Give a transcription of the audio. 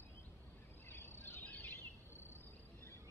(no speech)